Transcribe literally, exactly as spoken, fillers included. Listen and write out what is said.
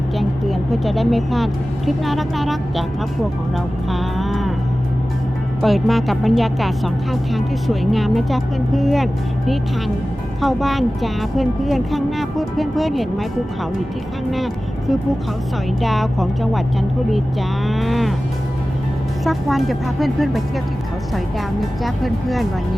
แจ้งเตือนเพื่อจะได้ไม่พลาดคลิปน่ารักน่ารักจากครอบครัวของเราค่ะ เปิดมากับบรรยากาศสองข้างทางที่สวยงามนะจ๊ะเพื่อนๆ นี่ทางเข้าบ้านจ้าเพื่อนๆ ข้างหน้าเพื่อนเพื่อนๆเห็นไหมภูเขาอยู่ที่ข้างหน้า คือภูเขาสอยดาวของจังหวัดจันทบุรีจ้า สักวันจะพาเพื่อนๆไปเที่ยวที่เขาสอยดาวนะจ้าเพื่อนๆวันนี้